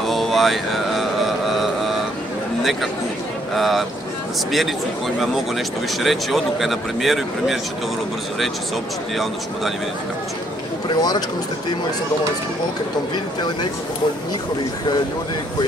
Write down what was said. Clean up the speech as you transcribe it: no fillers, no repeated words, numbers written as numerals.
Nekakvu smjernicu kojima mogu nešto više reći. Odluka je na premijeru i premijer će to vrlo brzo reći, saopćiti, a onda ćemo dalje vidjeti kako ćemo. U pregovaračkom ste timu i sa Domovinskim pokretom. Vidite li nekog od njihovih ljudi koji